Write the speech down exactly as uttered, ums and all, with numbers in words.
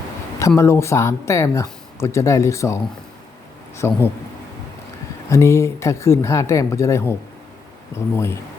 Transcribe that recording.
ถ้ามาลงสามแต้มนะก็จะได้เลขสอง สองหก อันนี้ถ้าขึ้นห้าแต้มก็จะได้หก หน่วย